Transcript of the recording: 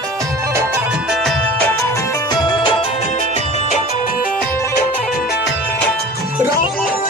Ram.